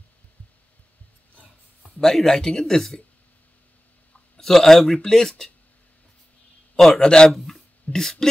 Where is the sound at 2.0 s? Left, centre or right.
Centre.